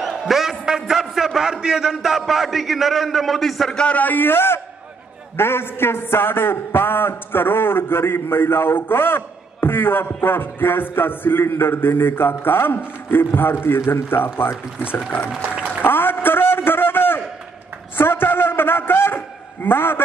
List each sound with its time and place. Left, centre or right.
0.0 s a man's voice: centre
3.7 s a man's voice: left
4.0 s a man's voice: left
15.0 s speech: left
15.5 s applause: right
15.8 s a sound: left